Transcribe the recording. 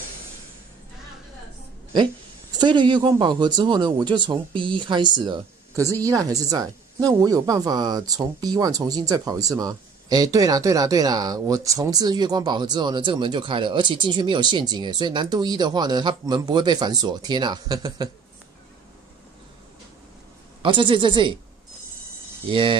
哎，飞了月光宝盒之后呢，我就从 B1开始了，可是依赖还是在。那我有办法从 B1 重新再跑一次吗？哎，对啦对啦对啦，我重置月光宝盒之后呢，这个门就开了，而且进去没有陷阱哎，所以难度1的话呢，它门不会被反锁。天啊！啊，在这里，在这里，耶！